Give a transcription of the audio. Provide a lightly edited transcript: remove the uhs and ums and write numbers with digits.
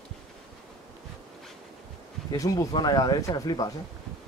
Tienes un buzón ahí a la derecha que flipas, ¿eh?